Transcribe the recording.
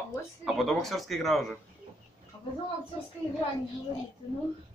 А потом актерская игра уже. А потом актерская игра, не говорит. Ну.